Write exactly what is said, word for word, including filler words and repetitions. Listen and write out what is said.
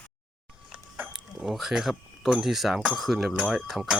โอเคครับ ต้นที่สามก็ขึ้นเรียบร้อยทำการ